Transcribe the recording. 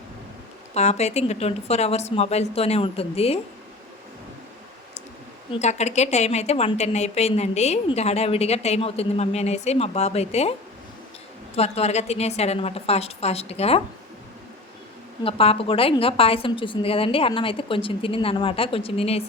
పాప అయితే ఇంకా 24 అవర్స్ మొబైల్తోనే ఉంటుంది. ఇంకా అక్కడికే టైం అయితే 1:10 అయిపోయిందండి. ఇంకా హడావిడిగా టైం అవుతుంది మమ్మీ అనేసి మా బాబు అయితే త్వర త్వరగా తినేసాడనమాట, ఫాస్ట్ ఫాస్ట్గా. ఇంకా పాప కూడా ఇంకా పాయసం చూసింది కదండి, అన్నం అయితే కొంచెం తినింది అనమాట. కొంచెం తినేసి.